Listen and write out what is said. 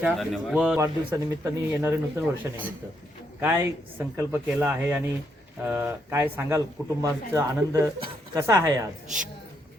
व वाढदिवसानिमित्त आणि येणाऱ्या नूतन वर्षानिमित्त काय संकल्प केला आहे आणि काय सांगाल, कुटुंबाचा आनंद कसा आहे आज?